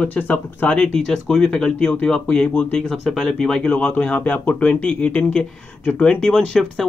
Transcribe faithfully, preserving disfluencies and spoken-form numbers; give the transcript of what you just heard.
बच्चे सब सारे टीचर्स, कोई भी फैकल्टी होती है आपको यही बोलती है कि सबसे पहले P Y Q लगाओ। तो यहाँ पे आपको ट्वेंटी एटीन के जो twenty one shifts हैं।